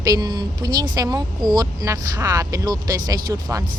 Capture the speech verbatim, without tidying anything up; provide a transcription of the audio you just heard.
เป็นผู้หญิงใส่มงกุฎนะคะ เป็นรูปเตยใส่ชุดฟ้อน